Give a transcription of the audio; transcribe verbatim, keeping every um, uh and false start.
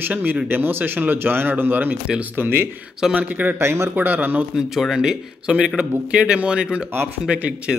మీరు డెమో సెషన్లో జాయిన్ అవడం ద్వారా మీకు తెలుస్తుంది. సో మనకి ఇక్కడ టైమర్ కూడా రన్ అవుతుంది చూడండి. సో మీరు ఇక్కడ బుక్ ఏ డెమో అనేటువంటి ఆప్షన్పై క్లిక్ చేసి.